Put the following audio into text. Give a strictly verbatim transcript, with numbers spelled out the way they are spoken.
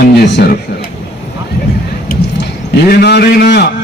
చేశారు. ఏనాడైనా.